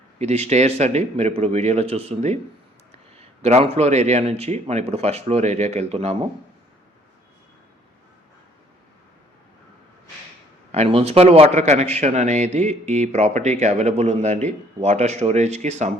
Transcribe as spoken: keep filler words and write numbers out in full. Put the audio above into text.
ఇది స్టేర్స్ అండి, మీరు ఇప్పుడు వీడియోలో చూస్తుంది. Ground floor area నుంచి మనం ఇప్పుడు ఫస్ట్ ఫ్లోర్ ఏరియాకి వెళ్తున్నాము. And municipal water connection అనేది ఈ ప్రాపర్టీకి అవైలబుల్ ఉందండి. Water స్టోరేజ్కి sump.